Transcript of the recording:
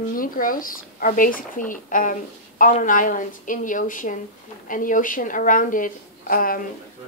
Negroes are basically on an island in the ocean, and the ocean around it.